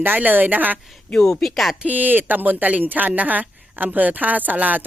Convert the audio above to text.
ได้เลยนะคะ อยู่พิกัดที่ตำบลตลิ่งชันนะคะอำเภอท่าศาลา